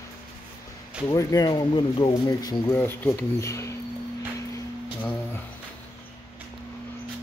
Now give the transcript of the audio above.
So right now I'm going to go make some grass clippings.